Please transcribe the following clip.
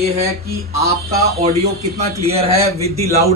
ये है कि आपका ऑडियो कितना क्लियर है with the loud.